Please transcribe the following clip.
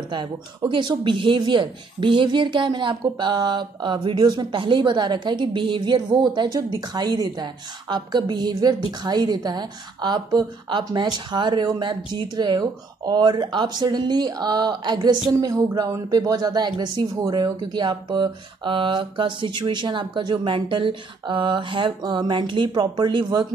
करता है वो। ओके, सो बिहेवियर क्या है, मैंने आपको वीडियोस में पहले ही बता रखा है कि बिहेवियर वो होता है जो दिखाई देता है, आपका बिहेवियर दिखाई देता है। आप मैच हार रहे हो, मैच जीत रहे हो और आप सडनली एग्रेशन में हो, ग्राउंड पे बहुत ज़्यादा एग्रेसिव हो रहे हो, क्योंकि आप का सिचुएशन, आपका जो मेंटल है, mentally properly work.